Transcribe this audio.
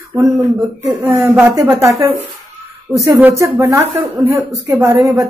उन बातें बताकर उसे रोचक बनाकर उन्हें उसके बारे में।